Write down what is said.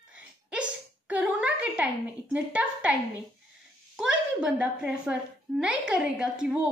इस कोरोना के टाइम में, इतने टफ टाइम में कोई भी बंदा प्रेफर नहीं करेगा कि वो।